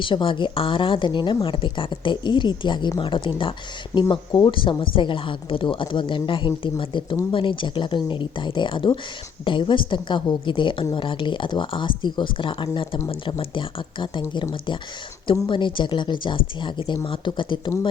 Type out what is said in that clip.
ವಿಶೇಷವಾಗಿ ಆರಾಧನೆನ ಮಾಡಬೇಕಾಗತ್ತೆ. ಈ ರೀತಿಯಾಗಿ ಮಾಡೋದ್ರಿಂದ ನಿಮ್ಮ ಕೋರ್ಟ್ ಸಮಸ್ಯೆಗಳಾಗ್ಬೋದು ಅಥವಾ ಗಂಡ ಹೆಂಡತಿ ಮಧ್ಯೆ ತುಂಬಾ ಜಗಳಗಳು ನಡೀತಾ ಇದೆ, ಅದು ಡೈವರ್ಸ್ ತನಕ ಹೋಗಿದೆ ಅನ್ನೋರಾಗಲಿ, ಅಥವಾ ಆಸ್ತಿಗೋಸ್ಕರ ಅಣ್ಣ ತಮ್ಮಂದ್ರ ಮಧ್ಯ, ಅಕ್ಕ ತಂಗಿಯರ ಮಧ್ಯ ತುಂಬಾ ಜಗಳಗಳು ಜಾಸ್ತಿ ಆಗಿದೆ, ಮಾತುಕತೆ ತುಂಬಾ.